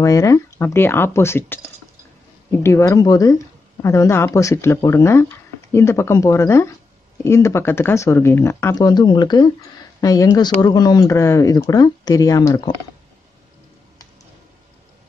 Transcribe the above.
ஒயரை அப்படியே ஆப்போசிட் இப்படி வரும்போது அதை வந்து ஆப்போசிட்டில் போடுங்க. இந்த பக்கம் போகிறத இந்த பக்கத்துக்காக சொருகிடுங்க. அப்போ வந்து உங்களுக்கு எங்கே சொருகணுன்ற இது கூட தெரியாமல் இருக்கும்.